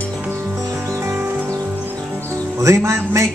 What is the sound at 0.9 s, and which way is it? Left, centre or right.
Music, right.